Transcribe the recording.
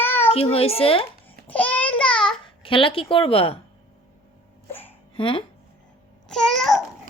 কি হয়েছে? খেলা কি করবা? হ্যাঁ।